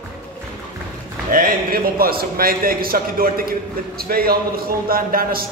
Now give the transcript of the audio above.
En dribbelpas op mijn teken, zak je door, tik je met twee handen de grond aan, daarna.